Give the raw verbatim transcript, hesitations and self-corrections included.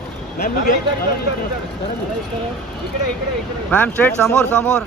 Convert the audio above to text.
Ma'am, look. Ma'am, straight, समोर समोर.